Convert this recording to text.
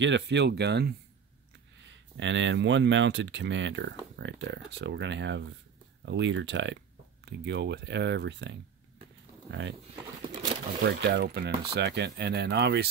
Get a field gun, and then one mounted commander right there. So we're going to have a leader type to go with everything. All right, I'll break that open in a second. And then obviously